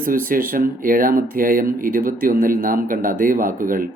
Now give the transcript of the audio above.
സുവിശേഷം 7-ാം അധ്യായം 21-ൽ നാം കണ്ട അതേ വാക്കുകൾ.